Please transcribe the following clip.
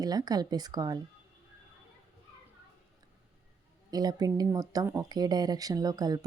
ఇలా కలిపేసుకోవాలి. ఇలా పిండిని మొత్తం ఒకే డైరెక్షన్లో కలపడం.